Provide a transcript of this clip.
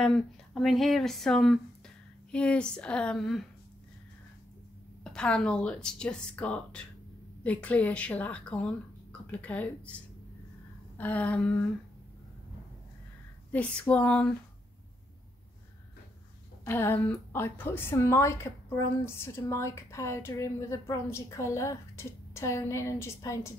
I mean, here are some, here's a panel that's just got the clear shellac on, a couple of coats. This one, I put some mica bronze, sort of mica powder in with a bronzy colour to tone in and just painted.